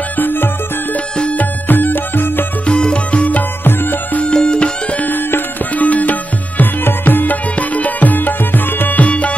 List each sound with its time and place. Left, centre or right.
0.2 s music: left
2.6 s music: left
5.0 s music: left